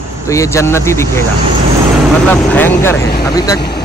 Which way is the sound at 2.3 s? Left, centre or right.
Centre.